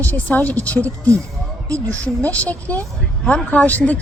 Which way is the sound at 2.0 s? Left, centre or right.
Left.